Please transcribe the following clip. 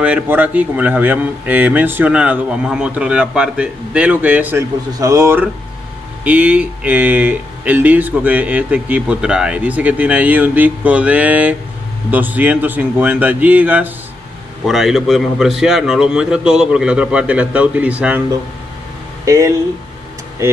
Ver por aquí, como les había mencionado, vamos a mostrarle la parte de lo que es el procesador y el disco que este equipo trae. Dice que tiene allí un disco de 250 gigas. Por ahí lo podemos apreciar. No lo muestra todo porque la otra parte la está utilizando el